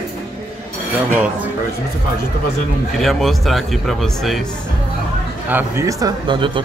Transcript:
Já volto. A gente tá fazendo um... Queria mostrar aqui pra vocês a vista de onde eu tô.